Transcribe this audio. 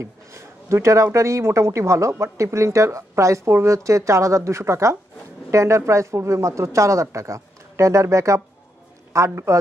দুইটা রাউটারই মোটামুটি ভালো, বাট টিপি লিঙ্কটার প্রাইস পড়বে হচ্ছে 4200 টাকা, টেন্ডার প্রাইস পড়বে মাত্র 4000 টাকা। Tender backup 8।